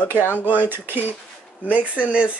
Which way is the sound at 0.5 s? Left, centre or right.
Right.